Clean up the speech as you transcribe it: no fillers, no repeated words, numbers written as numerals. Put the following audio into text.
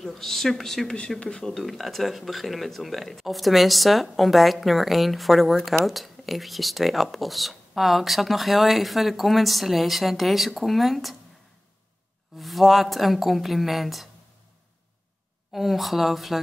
Nog super, super, super veel doen. Laten we even beginnen met het ontbijt. Of tenminste, ontbijt nummer 1 voor de workout. Eventjes 2 appels. Wauw, ik zat nog heel even de comments te lezen. En deze comment. Wat een compliment. Ongelooflijk.